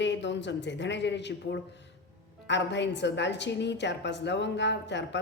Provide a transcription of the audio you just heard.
2 चमचे धणे जिरेची पूड, अर्धा इंच दालचिनी, 4-5 लवंगा, 4-5.